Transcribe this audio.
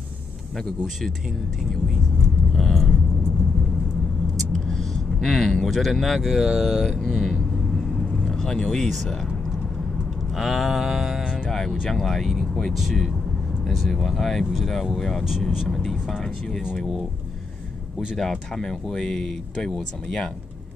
那个故事挺有意思。我觉得那个很有意思啊。期待我将来一定会去，但是我还不知道我要去什么地方，因为我不知道他们会对我怎么样。